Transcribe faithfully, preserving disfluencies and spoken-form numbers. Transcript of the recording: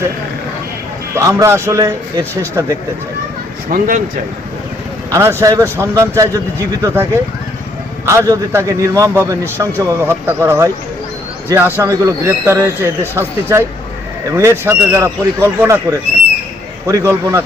তো আমরা আসলে এর শেষটা দেখতে চাই, সন্ধান চাই। আনার সাহেবের সন্ধান চাই যদি জীবিত থাকে, আর যদি তাকে নির্মমভাবে নৃশংসভাবে হত্যা করা হয়, যে আসামিগুলো গ্রেপ্তার হয়েছে এদের শাস্তি চাই এবং এর সাথে যারা পরিকল্পনা করেছেন, পরিকল্পনা।